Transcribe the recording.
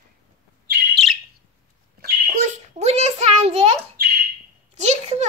Kuş, bu ne sence? Cık mı?